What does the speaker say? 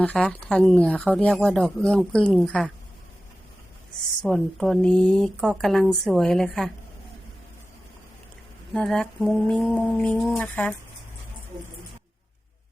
นะคะ ทางเหนือเขาเรียกว่าดอกเอื้องผึ้งค่ะ ส่วนตัวนี้ก็กำลังสวยเลยค่ะ น่ารักมุ้งมิ้งมุ้งมิ้งนะคะ